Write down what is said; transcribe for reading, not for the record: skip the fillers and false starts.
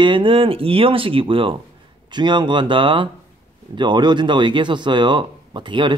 얘는 2형식이고요. 중요한 거 간다. 이제 어려워진다고 얘기했었어요. 뭐 되게 어렵.